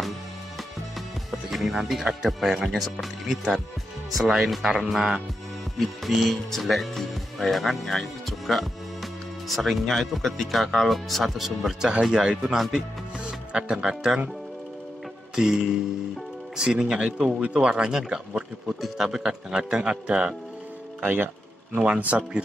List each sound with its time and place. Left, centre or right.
0.9 s speech: centre
15.3 s speech: centre
18.7 s speech: centre; by 20.2 s right
21.0 s speech: right
21.7 s speech: right